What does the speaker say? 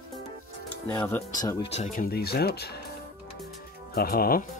Now that we've taken these out, haha.